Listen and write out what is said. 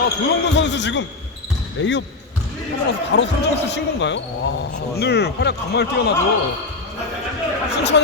조영근 선수 지금 레이업 하고 나서 바로 3점슛 신고인가요? 와, 오늘 활약 정말 뛰어나죠. 순천.